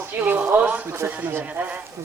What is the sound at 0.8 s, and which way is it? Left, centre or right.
Speech, right.